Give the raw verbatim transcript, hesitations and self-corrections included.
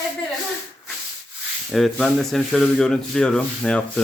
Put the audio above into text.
Ederim. Evet, ben de seni şöyle bir görüntülüyorum ne yaptığını.